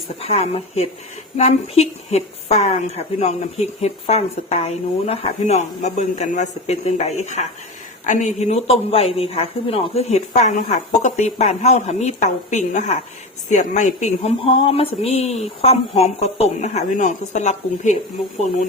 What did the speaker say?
สภามาเฮ็ดน้ำพริกเห็ดฟางค่ะ พี่น้องน้ำพริกเห็ดฟางสไตล์หนูเนาะค่ะพี่น้องมาเบิ่งกันว่าสิเป็นจังไดค่ะ อันนี้ที่หนูต้มไว้นี่ค่ะ คือพี่น้องคือเห็ดฟางเนาะค่ะปกติบ้านเฮาถ้ามีเตาปิ้งเนาะค่ะเสียบไม้ปิ้งหอมๆมันจะมีความหอมกว่าต้มนะคะพี่น้องสำหรับกรุงเทพพวกหนู